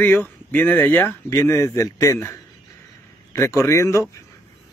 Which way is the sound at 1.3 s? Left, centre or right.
Left.